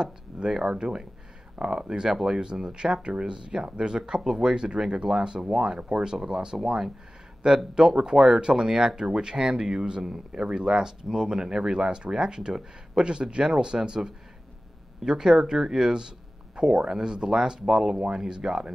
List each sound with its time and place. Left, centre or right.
0.5 s speech: centre
0.7 s speech: right
4.2 s speech: centre
5.4 s speech: centre
6.4 s speech: right
10.0 s speech: centre
10.4 s speech: right
10.7 s speech: centre